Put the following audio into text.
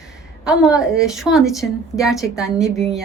Ama şu an için gerçekten ne bünye.